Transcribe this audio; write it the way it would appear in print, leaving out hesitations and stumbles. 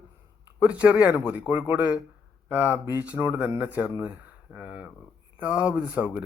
ഒരു ചെറിയ അനുഭൂതി. കോഴിക്കോട് ബീച്ചിനോട് തന്നെ ചേർന്ന് എല്ലാവിധ സൗകര്യം.